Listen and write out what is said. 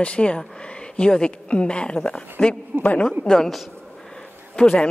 Coneixia. I jo dic: "Merda." Dic: "Bueno, doncs posem."